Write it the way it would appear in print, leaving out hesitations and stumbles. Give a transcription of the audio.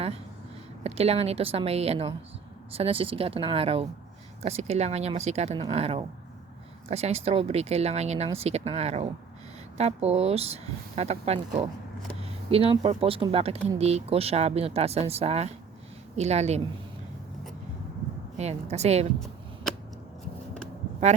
At kailangan ito sa may ano, sa nasisikatan ng araw. Kasi kailangan niya masikatan ng araw. Kasi ang strawberry, kailangan niya ng sikat ng araw. Tapos, tatakpan ko. Yun ang purpose kung bakit hindi ko siya binutasan sa ilalim. Ayan, kasi para